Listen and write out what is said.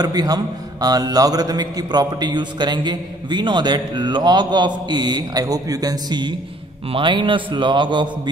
पर भी हम लॉगरिथमिक की property use करेंगे। We know that log of a, I hope you can see, minus log of b.